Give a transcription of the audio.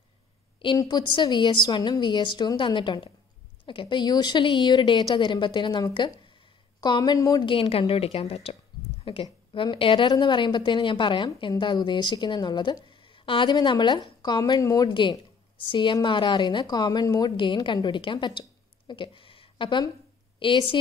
Inputs VS1ഉം VS2ഉം തന്നിട്ടുണ്ട്. Okay, അപ്പോൾ usually ഈ ഒരു ഡേറ്റ തരുമ്പോഴത്തേനും നമുക്ക് common mode gain കണ്ടുപിടിക്കാൻ പറ്റും. ഓക്കെ, അപ്പം എറർ എന്ന് പറയുമ്പോഴത്തേനും ഞാൻ പറയാം എന്താ അത് ഉദ്ദേശിക്കുന്നതെന്നുള്ളത്. ആദ്യമേ നമ്മൾ common mode gain CMRRന്ന് common mode gain കണ്ടുപിടിക്കാൻ പറ്റും. ഓക്കെ, അപ്പം AC.